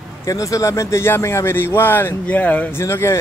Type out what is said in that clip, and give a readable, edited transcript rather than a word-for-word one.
Que no solamente llamen a averiguar, sino que